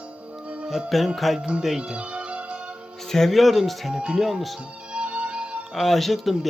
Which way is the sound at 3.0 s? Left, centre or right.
Centre.